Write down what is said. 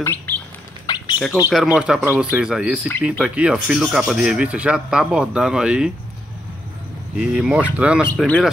O que é que eu quero mostrar pra vocês aí? Esse pinto aqui, ó, filho do capa de revista, já tá bordando aí e mostrando as primeiras.